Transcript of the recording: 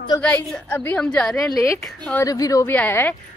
तो गाइज अभी हम जा रहे हैं लेक और वीरो भी आया है।